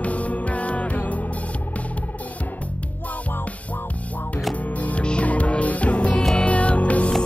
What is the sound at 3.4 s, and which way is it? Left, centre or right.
Music, left.